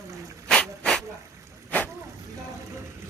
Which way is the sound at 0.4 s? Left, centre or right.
Centre.